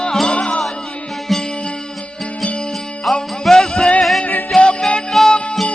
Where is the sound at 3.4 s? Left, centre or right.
Centre.